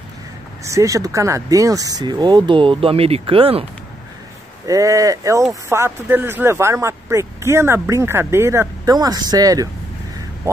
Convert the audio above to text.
Seja do canadense ou do americano, é o fato deles levarem uma pequena brincadeira tão a sério.